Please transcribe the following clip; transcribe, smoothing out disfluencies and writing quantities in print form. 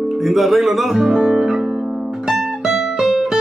Lindo arreglo, ¿no?